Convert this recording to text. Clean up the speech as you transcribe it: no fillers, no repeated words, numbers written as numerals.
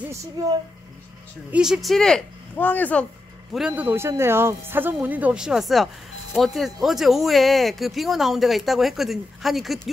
12월 27일 포항에서 불현듯 오셨네요. 사전 문의도 없이 왔어요. 어제 오후에 그 빙어 나온 데가 있다고 했거든. 하니 그.